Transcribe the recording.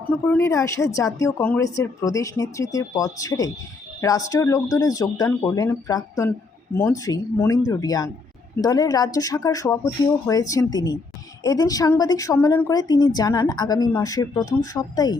স্বপ্নপূরণের আশায় জাতীয় কংগ্রেসের প্রদেশ নেতৃত্বের পদ ছেড়ে রাষ্ট্রীয় লোকদলে যোগদান করলেন প্রাক্তন মন্ত্রী মনীন্দ্র রিয়াং। দলের রাজ্য শাখার সভাপতিও হয়েছেন তিনি। এদিন সাংবাদিক সম্মেলন করে তিনি জানান, আগামী মাসের প্রথম সপ্তাহেই।